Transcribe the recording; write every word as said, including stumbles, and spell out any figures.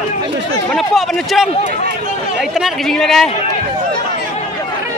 Mana pok mana cerong. Lai tenat ke jing lagai.